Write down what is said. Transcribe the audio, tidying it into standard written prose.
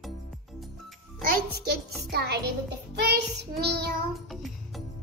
Let's get started with the first meal.